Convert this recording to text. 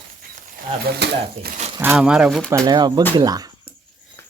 આ બગલા છે. હા, મારા પપ્પા લેવા બગલા.